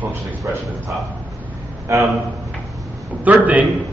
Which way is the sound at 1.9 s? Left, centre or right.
Right.